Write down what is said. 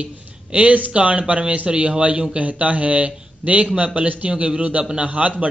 इस कारण परमेश्वर यहोवा यूं कहता है, देख, मैं पलिश्तियों के विरुद्ध अपना हाथ।